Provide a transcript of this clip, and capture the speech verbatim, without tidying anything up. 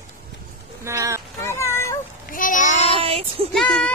No. Hello. Hello. Hi.